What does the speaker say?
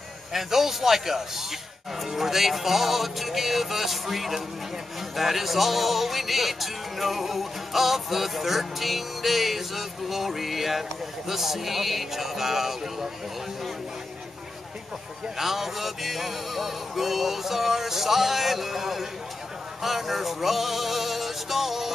And those like us. For they fought to give us freedom. That is all we need to know of the 13 days of glory at the siege of Alamo. Now the bugles are silent, our nerves rust on.